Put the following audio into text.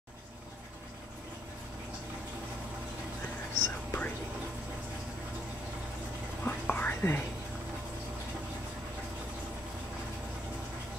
They're so pretty. What are they?